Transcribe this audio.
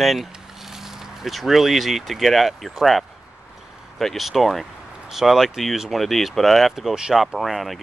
Then it's real easy to get at your crap that you're storing. So I like to use one of these, but I have to go shop around and